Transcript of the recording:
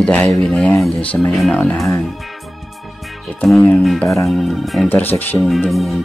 The highway na yan, dyan sa may una-unahan. Ito na yung parang intersection din yan.